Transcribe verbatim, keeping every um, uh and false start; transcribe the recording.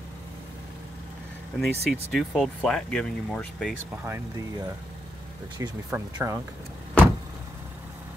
And these seats do fold flat, giving you more space behind the, uh, or excuse me, from the trunk.